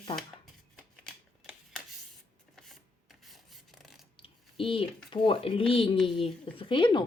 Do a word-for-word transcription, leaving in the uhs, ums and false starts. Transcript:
Так. І по лінії згину.